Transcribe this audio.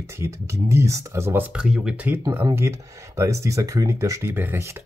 Genießt. Also was Prioritäten angeht, da ist dieser König der Stäbe recht